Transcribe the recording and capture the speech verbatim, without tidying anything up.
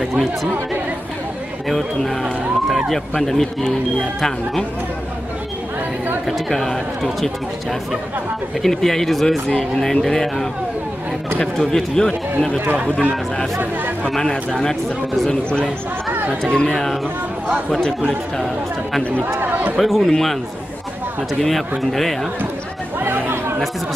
Miti. Leo tunatarajia kupanda miti mia tano e, katika kituo chetu hiki cha afya, lakini pia hili zoezi linaendelea e, katika vituo vyetu vyote vinavyotoa huduma za afya, kwa maana ya zahanati za pembezoni kule, tunategemea kote kule tuta, tutapanda miti. Kwa hiyo huu ni mwanzo, tunategemea kuendelea e, na sisi.